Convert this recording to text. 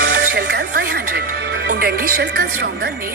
షెల్కాల్ 500 ఉండండి షెల్కాల్ స్ట్రాంగ్ గా.